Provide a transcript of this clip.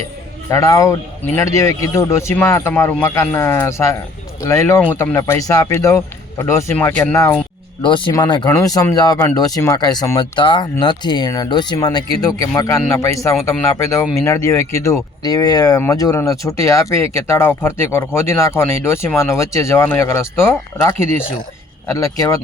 તળાવ. મીનળદેવે કીધું, ડોશીમાં, તમારું મકાન લઈ લો, હું તમને પૈસા આપી દઉં. તો ડોશીમાં કે ના. હું ડોશીમાને ઘણું સમજાવે પણ ડોશીમાં કાંઈ સમજતા નથી. અને ડોશીમાને કીધું કે મકાનના પૈસા હું તમને આપી દઉં. મીનળદેવે કીધું, દેવે મજૂરોને છૂટી આપી કે તળાવ ફરતી કોર ખોદી નાખો ને એ ડોશીમાનો વચ્ચે જવાનો એક રસ્તો રાખી દઈશું. એટલે કહેવત.